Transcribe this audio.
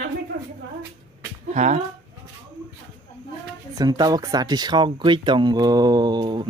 Ha? Chwng tabuk chati sogwi tongo.